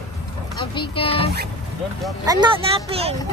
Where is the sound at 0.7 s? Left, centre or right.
Centre.